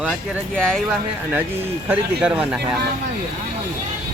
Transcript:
હવે અત્યારે હજી આવ્યા છે અને હજી ખરીદી કરવાના છે આમાં.